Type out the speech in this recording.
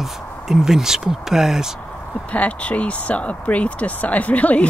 Invincible pears. The pear trees sort of breathed a sigh of relief.